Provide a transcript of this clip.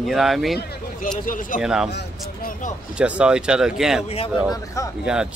You know what I mean? And we just saw each other again. So we're gonna